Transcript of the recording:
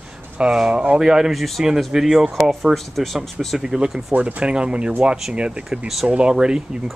All the items you see in this video, call first if there's something specific you're looking for, depending on when you're watching it, that could be sold already. You can